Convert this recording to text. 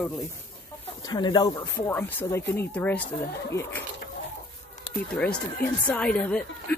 Totally turn it over for them so they can eat the rest of the ick. Eat the rest of the inside of it.